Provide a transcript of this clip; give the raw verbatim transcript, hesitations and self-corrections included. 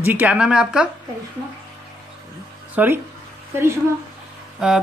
जी, क्या नाम है आपका? करिश्मा। सॉरी? करिश्मा।